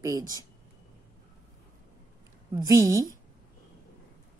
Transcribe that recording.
Page. V.